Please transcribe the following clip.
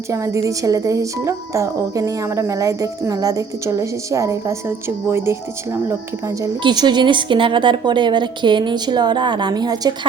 আমার দিদি ছেলেতে এসেছিলো, তা ওকে নিয়ে আমরা মেলা দেখতে চলে এসেছি। আর এই পাশে হচ্ছে বই দেখতেছিলাম লক্ষ্মী পাঁচালী। কিছু জিনিস কেনাকাটার পরে এবারে খেয়ে নিয়েছিল ওরা, আর আমি হচ্ছে।